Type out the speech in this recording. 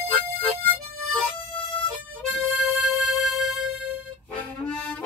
(no speech)